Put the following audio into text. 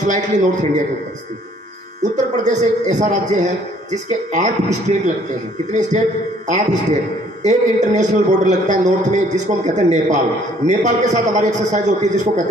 Slightly north India के ऊपर स्थित है। उत्तर प्रदेश एक ऐसा राज्य है जिसके 8 स्टेट लगते हैं। कितने स्टेट? 8 स्टेट। एक इंटरनेशनल बॉर्डर लगता है नॉर्थ में जिसको हम कहते हैं नेपाल। नेपाल के साथ हमारी एक्सरसाइज होती है जिसको कहते हैं।